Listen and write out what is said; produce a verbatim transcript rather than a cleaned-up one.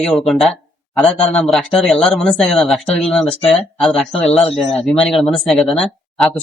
ಉಳ್ಕೊಂಡ. ಅದೇ ತರ ನಮ್ ರಾಷ್ಟ್ರ ಎಲ್ಲಾರ ಮನಸ್ಸಿನಾಗ ಅದಾನ. ರಾಷ್ಟ್ರ ಇಲ್ಲ ಅಷ್ಟೇ, ಆದ್ರ ರಾಷ್ಟ್ರ ಎಲ್ಲಾರ ಅಭಿಮಾನಿಗಳ ಮನಸ್ಸಿನಾಗ ಅದಾನ. ಆ ಖುಷಿ.